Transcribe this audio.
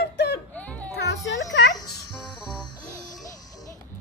Dur. Tansiyonu kaç?